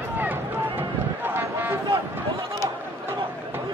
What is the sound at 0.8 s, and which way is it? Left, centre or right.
Run, right.